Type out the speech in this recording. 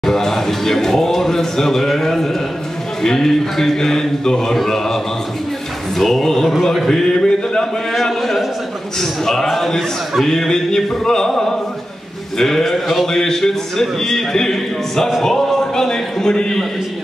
Грає море зелене, тихий день догора, дорогими для мене стали схили Дніпра, де колишуться діти закоханих мрій.